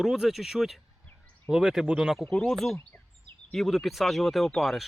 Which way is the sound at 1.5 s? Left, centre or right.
Centre.